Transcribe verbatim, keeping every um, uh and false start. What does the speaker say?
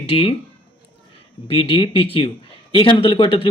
D B D P Q. এখানে তাহলে কয়টা?